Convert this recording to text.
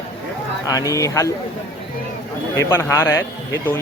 आणि हे पण हार आहेत, हे दोन.